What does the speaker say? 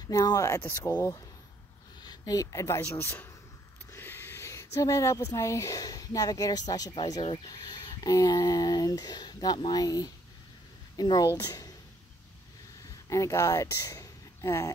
Now at the school, the advisors. So I met up with my navigator slash advisor and got my enrolled, and I got